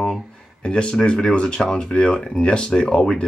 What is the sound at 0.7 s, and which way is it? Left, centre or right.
Speech, centre.